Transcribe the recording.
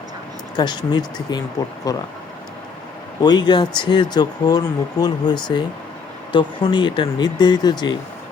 কাশ্মীর থেকে ইম্পোর্ট করা। ওই গাছে যখন মুকুল হয়েছে তখনই এটা নির্ধারিত যে।